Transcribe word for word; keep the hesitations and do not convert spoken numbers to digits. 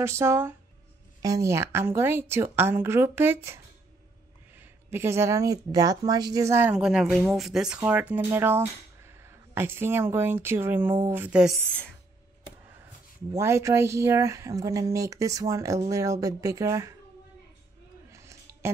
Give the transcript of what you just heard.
Or so. And yeah, I'm going to ungroup it because I don't need that much design. I'm gonna remove this heart in the middle. I think I'm going to remove this white right here. I'm gonna make this one a little bit bigger. And